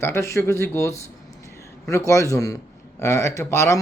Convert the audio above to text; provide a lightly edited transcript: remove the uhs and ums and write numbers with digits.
2800 KG গোস আপনার কয়জন? একটা পাড়া।